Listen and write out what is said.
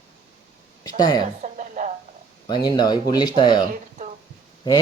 ഇഷ്ടായോ? ഭംഗിയുണ്ടോ ഈ പുള്ളി? ഇഷ്ടായോ?